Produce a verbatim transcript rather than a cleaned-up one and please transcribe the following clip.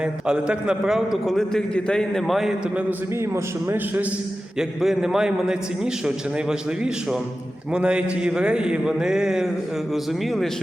Але так направду, коли тих дітей немає, то ми розуміємо, що ми щось якби не маємо найціннішого чи найважливішого. Тому навіть євреї, вони розуміли, що